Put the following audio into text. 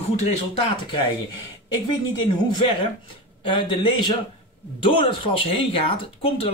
Goed resultaat te krijgen. Ik weet niet in hoeverre de laser door dat glas heen gaat. Het komt er